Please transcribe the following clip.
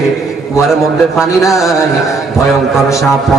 কুয়ার মধ্যে পানি নাই, ভয়ঙ্কর সাপ।